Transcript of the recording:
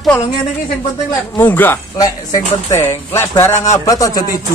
Apa lho ngene iki sing penting lek Munggah. Lek sing penting, lek barang abot aja.